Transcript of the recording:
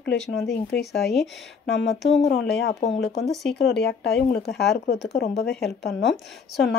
Circulation வந்து increase ஆகி நம்ம தூங்குறோம் இல்லையா, அப்போ உங்களுக்கு வந்து சீக்கிரம் ரியாக்ட் ஆகி உங்களுக்கு ஹேர் க்ரோத்துக்கு ரொம்பவே ஹெல்ப் பண்ணும். ஸோ.